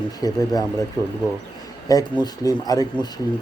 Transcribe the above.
সেভাবে আমরা চলব। এক মুসলিম আরেক মুসলিম।